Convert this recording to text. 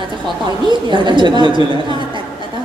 จะขอต่ออีกนิดเดียว ได้เชิญ ก็คือว่า เชิญเลยครับ แต่